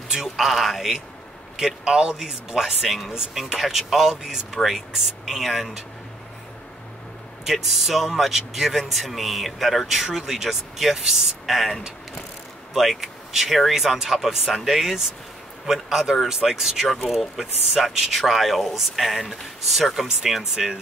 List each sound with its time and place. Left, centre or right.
0.1 s speech: centre
1.9 s speech: centre
7.5 s speech: centre